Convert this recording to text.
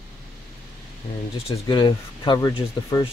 And just as good a coverage as the first